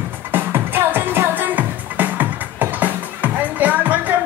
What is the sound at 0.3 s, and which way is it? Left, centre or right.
Music, right.